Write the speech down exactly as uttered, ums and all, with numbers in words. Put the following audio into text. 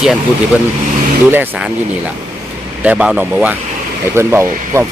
เชียนผู้ที่เพิ่นดูแลศาลอยู่นี่ล่ะ แต่บ่าวหนอมบอกว่าให้เพิ่นเว้าความ